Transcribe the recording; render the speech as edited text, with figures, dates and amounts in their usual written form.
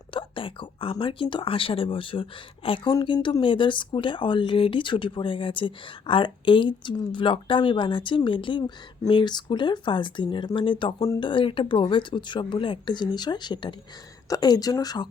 তো দেখো, আমার কিন্তু আষাঢ়ে বছর, এখন কিন্তু মেয়েদের স্কুলে অলরেডি ছুটি পড়ে গেছে। আর এই ব্লগটা আমি বানাচ্ছি মেনলি মেয়ের স্কুলের ফার্স্ট দিনের, মানে তখন একটা প্রবেশ উৎসব বলে একটা জিনিস হয় সেটারই। তো এর জন্য।